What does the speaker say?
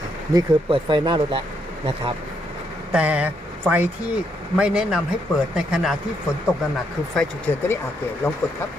นี่คือเปิดไฟหน้ารถแล้วนะครับ แต่ไฟที่ไม่แนะนำให้เปิดในขณะที่ฝนตกหนักๆคือไฟฉุกเฉินตัวนี้โอเคลองกดครับ